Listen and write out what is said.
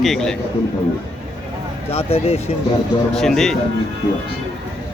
কি এগুলো? সিন্ধি।